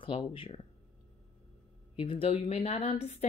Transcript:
Closure. Even though you may not understand.